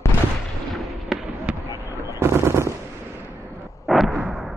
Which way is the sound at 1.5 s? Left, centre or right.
Centre.